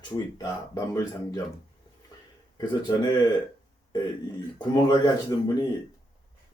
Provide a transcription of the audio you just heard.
갖추고 있다. 만물상점. 그래서 전에 이 구멍가게 하시던 분이.